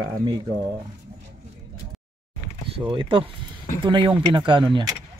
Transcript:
Amigo. So ito na yung pinaka ano niya.